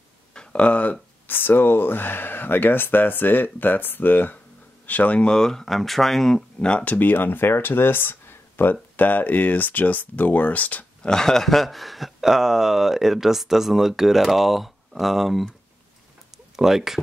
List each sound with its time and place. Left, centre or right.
0.3 s a sound: centre
1.2 s speech: left
5.2 s speech: centre
6.6 s speech: left
11.0 s speech: centre
16.5 s speech: centre